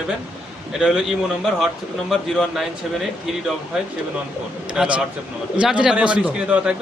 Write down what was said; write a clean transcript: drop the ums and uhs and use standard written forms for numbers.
এটা হলো imo number, WhatsApp number 01978355714। এটা হলো হোয়াটসঅ্যাপ নাম্বার। যার যেটা পছন্দ। স্ক্রিনে দেওয়া থাকবে।